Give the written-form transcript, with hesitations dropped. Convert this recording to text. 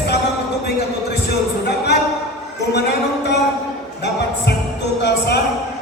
Tama ang tubig at nutrisyon. So dapat, kung mananom ta, dapat sakto ta sa.